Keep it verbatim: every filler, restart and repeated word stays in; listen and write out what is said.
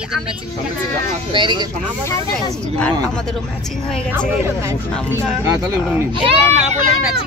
আর আমাদেরও ম্যাচিং হয়ে গেছে। আমরা হ্যাঁ, তাহলে ওটা নিন। না বলেই ম্যাচিং।